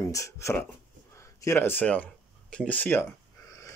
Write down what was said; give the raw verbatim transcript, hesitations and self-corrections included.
For it. Here it is there. Can you see it?